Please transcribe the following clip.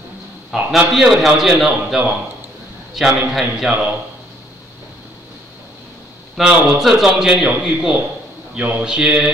好，那第二个条件呢，我们再往下面看一下喽。那我这中间有遇过有些。